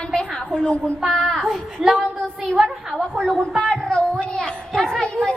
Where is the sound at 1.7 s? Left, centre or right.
Centre.